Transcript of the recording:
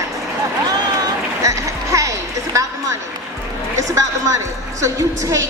Hey, it's about the money. It's about the money. So you take